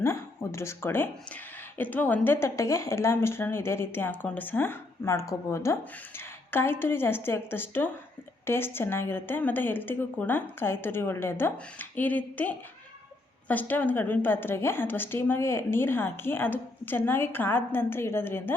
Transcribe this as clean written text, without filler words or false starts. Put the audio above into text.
ಉದುರಿಸ್ಕೊಳ್ಳಿ. ಅಥವಾ ಒಂದೇ ತಟ್ಟೆಗೆ ಎಲ್ಲ ಮಿಶ್ರಣ ಇದೇ ರೀತಿ ಹಾಕ್ಕೊಂಡು ಸಹ ಮಾಡ್ಕೋಬೋದು. ಕಾಯಿ ತುರಿ ಜಾಸ್ತಿ ಹಾಕಿದಷ್ಟು ಟೇಸ್ಟ್ ಚೆನ್ನಾಗಿರುತ್ತೆ ಮತ್ತು ಹೆಲ್ತಿಗೂ ಕೂಡ ಕಾಯಿ ತುರಿ ಒಳ್ಳೆಯದು. ಈ ರೀತಿ ಫಸ್ಟೇ ಒಂದು ಕಡುಬಿನ ಪಾತ್ರೆಗೆ ಅಥವಾ ಸ್ಟೀಮರ್ಗೆ ನೀರು ಹಾಕಿ ಅದು ಚೆನ್ನಾಗಿ ಕಾದ ನಂತರ ಇಡೋದ್ರಿಂದ.